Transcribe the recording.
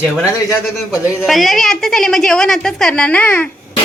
जेवणाचा विचार तुम्ही पल्लवी. पल्लवी आताच आली, मग जेवण आताच करणार ना.